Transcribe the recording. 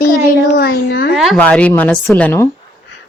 అయిన వారి మనస్సులను.